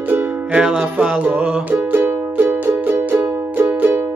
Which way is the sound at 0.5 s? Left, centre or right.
Centre.